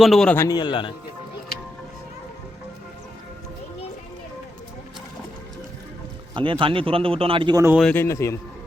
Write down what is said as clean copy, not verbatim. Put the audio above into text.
கொண்டு போகிற தண்ணி எல்லாம் அங்கேயும் தண்ணி துறந்து விட்டோன்னு அடிச்சு கொண்டு போய் என்ன செய்யும்?